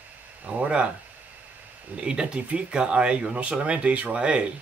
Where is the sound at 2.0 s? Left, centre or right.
Centre.